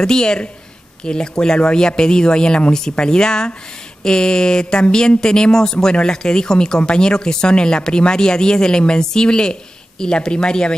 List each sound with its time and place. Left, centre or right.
0.0 s speech: centre